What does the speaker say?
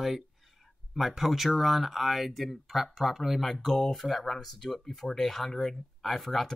My poacher run, I didn't prep properly. My goal for that run was to do it before day 100. I forgot to